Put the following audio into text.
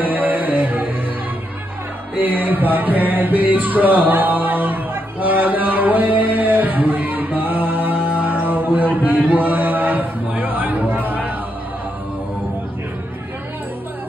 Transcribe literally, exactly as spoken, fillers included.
If I can be strong, I know every mile will be worth my while.